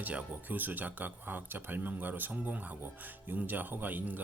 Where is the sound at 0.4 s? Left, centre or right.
Right.